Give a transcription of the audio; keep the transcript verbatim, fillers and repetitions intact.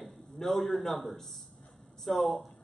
Know your numbers. So.